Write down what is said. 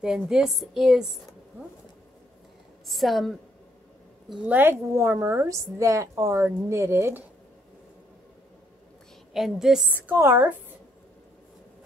Then this is some leg warmers that are knitted. And this scarf